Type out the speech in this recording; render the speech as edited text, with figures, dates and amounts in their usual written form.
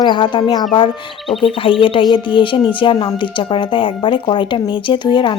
হাত আমি আবার ওকে খাইয়ে টাইয়ে দিয়ে এসে নিচে আর নামতে ইচ্ছা করে না, তাই একবারে কড়াইটা মেজে ধুয়ে রান্না।